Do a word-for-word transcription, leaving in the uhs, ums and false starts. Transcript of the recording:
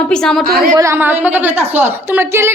পিছে আমার তো বলে আমার হাত পা কাঁপতেছে। তোমরা কে?